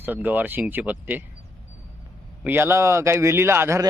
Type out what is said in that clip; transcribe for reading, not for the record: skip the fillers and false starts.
असतात गवारशिंगचे पत्ते. याला काही वेलीला आधार.